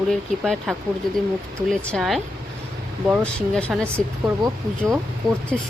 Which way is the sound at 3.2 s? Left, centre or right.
Centre.